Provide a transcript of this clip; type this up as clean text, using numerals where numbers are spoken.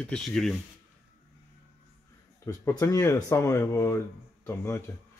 Тысяч гривен. То есть по цене самое, там, знаете,